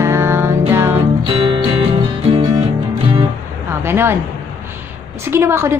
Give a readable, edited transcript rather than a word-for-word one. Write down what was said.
Down, down. Oh, ganon. So, ginawa ko dun.